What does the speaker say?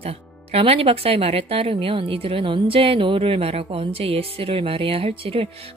라마니 박사의 말에 따르면 이들은 언제 no를 말하고 언제 yes를 말해야 할지를